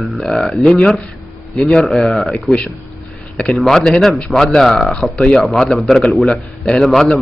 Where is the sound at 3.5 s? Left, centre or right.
Centre.